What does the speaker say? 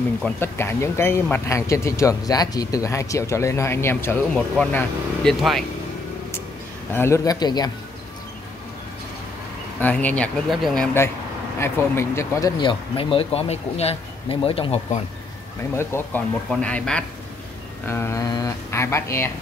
Mình còn tất cả những cái mặt hàng trên thị trường giá chỉ từ 2 triệu trở lên thôi. Anh em sở hữu một con điện thoại lướt web cho anh em, nghe nhạc lướt web cho anh em. Đây, iPhone mình sẽ có rất nhiều, máy mới có, máy cũ nhá. Máy mới trong hộp còn, máy mới có còn một con iPad, iPad Air.